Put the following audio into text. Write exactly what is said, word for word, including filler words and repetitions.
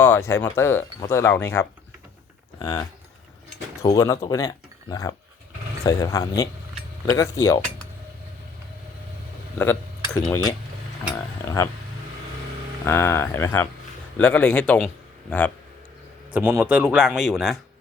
ก็ใช้มอเตอร์มอเตอร์เรานี่ครับ อ่า ถูกับน็อตตัวเนี้ยนะครับ ใส่สายพานนี้ แล้วก็เกี่ยว แล้วก็ขึงไว้อย่างนี้อ่าเห็นไหมครับ อ่าเห็นไหมครับ แล้วก็เล็งให้ตรงนะครับ สมมติมอเตอร์ลูกล่างไม่อยู่นะ